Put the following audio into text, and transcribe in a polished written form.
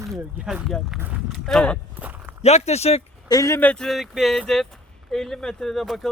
Gel gel. Tamam. Evet. Yaklaşık 50 metrelik bir hedef. 50 metrede bakalım.